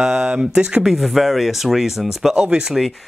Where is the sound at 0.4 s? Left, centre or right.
Right.